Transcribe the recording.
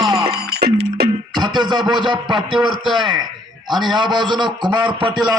छातीचा बोजा पाठीवरती आहे आणि ह्या बाजूनं कुमार पाटील.